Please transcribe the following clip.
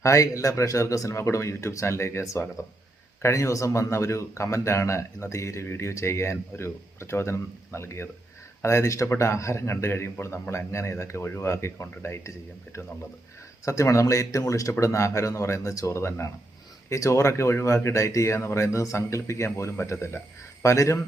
Hi, എല്ലാ പ്രേക്ഷകർക്കും cinema കുടുംബം യൂട്യൂബ് ചാനലിലേക്ക് സ്വാഗതം. കഴിഞ്ഞ ദിവസം വന്ന ഒരു കമൻറ്റാണ് ഇന്നത്തെ ഈ ഒരു വീഡിയോ ചെയ്യാൻ ഒരു പ്രചോദനം നൽകിയത്. അതായത് ഇഷ്ടപ്പെട്ട ആഹാരം കണ്ടു കഴിയുമ്പോൾ നമ്മൾ എങ്ങനെ ഇതൊക്കെ ഒഴിവാക്കിക്കൊണ്ട് ഡയറ്റ് ചെയ്യാൻ പറ്റുമെന്നുള്ളത്. സത്യമാണ്, നമ്മൾ ഏറ്റവും കൂടുതൽ ഇഷ്ടപ്പെടുന്ന ആഹാരം എന്ന് പറയുന്നത് ചോറ് തന്നെയാണ്. ഈ ചോറൊക്കെ ഒഴിവാക്കി ഡയറ്റ് ചെയ്യുക എന്ന് പറയുന്നത് സങ്കല്പിക്കാൻ പോലും പറ്റത്തില്ല. പലരും.